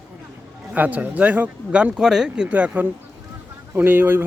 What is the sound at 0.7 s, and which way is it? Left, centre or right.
Speech, right.